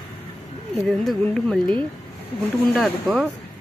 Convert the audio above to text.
இது வந்து குண்டு மல்லி, குண்டு குண்டாக இருக்கும்.